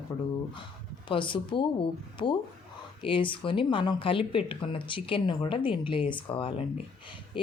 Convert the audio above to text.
అప్పుడు పసుపు, ఉప్పు వేసుకొని మనం కలిపి పెట్టుకున్న చికెన్ను కూడా దీంట్లో వేసుకోవాలండి.